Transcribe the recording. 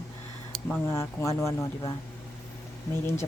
Mga kung ano-ano, di ba? Made in Japan.